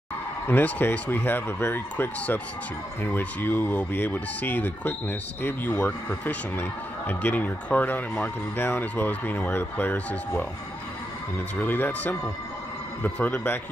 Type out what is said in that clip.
In this case, we have a very quick substitute in which you will be able to see the quickness if you work proficiently at getting your card out and marking it down, as well as being aware of the players as well. And it's really that simple. The further back